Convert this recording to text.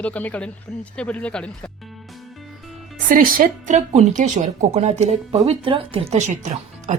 तो कमी काढेन, पण जिथे भेटेल ते काढेन. श्री क्षेत्र कुणकेश्वर कोकणातील एक पवित्र तीर्थक्षेत्र.